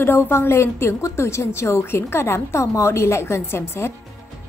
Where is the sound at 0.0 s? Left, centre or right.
Left.